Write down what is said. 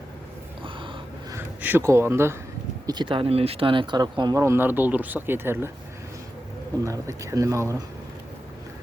Şu kovanda iki tane mi üç tane kara kovan var. Onları doldurursak yeterli. Bunları da kendime alırım.